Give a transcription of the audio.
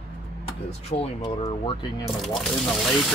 This trolling motor working in the lake.